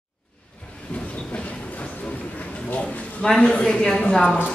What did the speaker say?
Meine sehr geehrten Damen und